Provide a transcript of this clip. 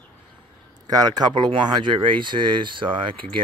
Got a couple of 100 races so I could get